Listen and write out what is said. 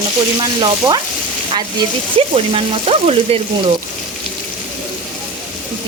পরিমাণ লবণ আর দিয়ে দিচ্ছি পরিমাণ মতো হলুদের গুঁড়ো।